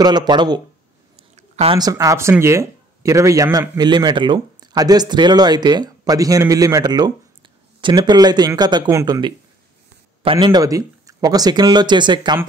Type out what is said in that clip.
పొడవు? Answer option A 20 mm మిల్లీమీటర్లు. అదే స్త్రీలలో అయితే 15 మిల్లీమీటర్లు, చిన్నపిల్లలు అయితే ఇంకా తక్కువ ఉంటుంది. 12వది, ఒక సెకండ్లో చేసే కంప.